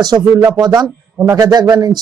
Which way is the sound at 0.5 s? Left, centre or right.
Right.